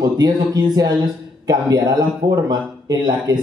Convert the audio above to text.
10 o 15 años cambiará la forma en la que